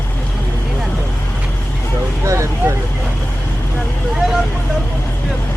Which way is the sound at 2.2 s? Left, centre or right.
Right.